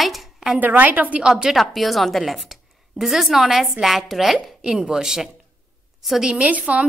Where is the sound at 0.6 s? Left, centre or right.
Right.